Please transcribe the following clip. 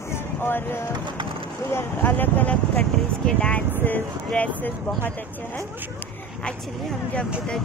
और उधर अलग अलग कंट्रीज़ के डांसेस, ड्रेसेस बहुत अच्छे हैं। एक्चुअली हम जब उधर।